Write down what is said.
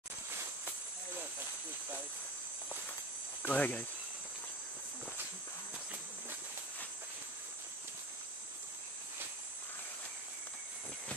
Go ahead, guys.